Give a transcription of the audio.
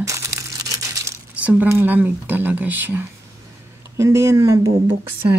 Sobrang lamig talaga siya. Hindi yan mabubuksan.